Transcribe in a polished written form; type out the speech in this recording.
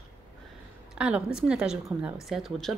Alors نتمنى تعجبكم la recette.